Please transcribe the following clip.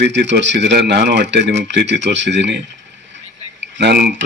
ಪ್ರೀತಿ ತೋರಿಸಿದ್ರೆ ನಾನು ಅಷ್ಟೇ ನಿಮಗೆ ಪ್ರೀತಿ ತೋರಿಸಿದ್ದೀನಿ. ನಾನು.